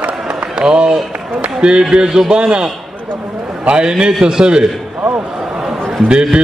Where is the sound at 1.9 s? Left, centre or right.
Centre.